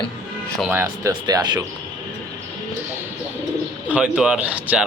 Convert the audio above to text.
সময় আস্তে আস্তে আসুক, হয়তো আর 4।